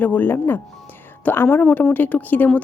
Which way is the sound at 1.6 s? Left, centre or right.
Left.